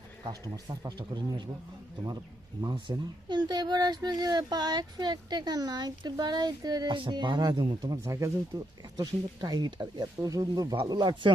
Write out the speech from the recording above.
Customer 4-5টা করে নিয়ে আসবো। তোমার মা আছে না? কিন্তু এবার আসলো যে 101 টাকা না, একটু বাড়াইতে। আচ্ছা বাড়ায় দেবো। তোমার জায়গা যেহেতু এত সুন্দর টাইট আর এত সুন্দর ভালো লাগছে।